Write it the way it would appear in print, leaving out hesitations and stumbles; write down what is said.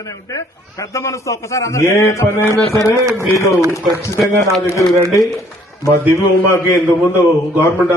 ఉంటే పెద్ద మనసుతో ఒక్కసారి ఏ పనైనా సరే మీరు ఖచ్చితంగా నా దగ్గరికి రండి. మా దివ్య ఉమాకి ఇంతకుముందు గవర్నమెంట్.